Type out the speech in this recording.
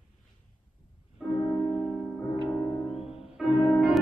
(no speech)